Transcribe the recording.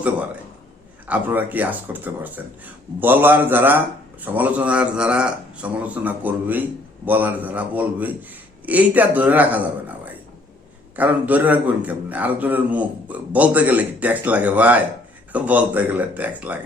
পারে। আপনারা কি আজ করতে পারছেন? বলার যারা সমালোচনার যারা সমালোচনা করবেই, বলার যারা বলবেই, এইটা ধরে রাখা যাবে না ভাই। কারণ ধরে রাখবেন কেমনে? আরেকজনের মুখ বলতে গেলে কি ট্যাক্স লাগে ভাই? বলতে গেলে ট্যাক্স লাগে।